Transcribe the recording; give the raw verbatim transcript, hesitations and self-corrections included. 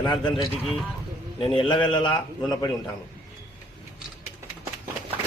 జనార్దన్ రెడ్డికి నేను ఎల్లవెల్లలా రుణపడి ఉంటాను.